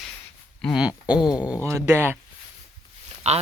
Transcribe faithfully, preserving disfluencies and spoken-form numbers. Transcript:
М, О, де?